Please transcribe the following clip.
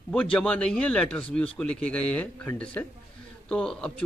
वो जमा नहीं है, लेटर्स भी उसको लिखे गए हैं खंड से। तो अब।